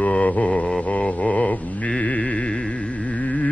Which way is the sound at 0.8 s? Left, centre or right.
Left.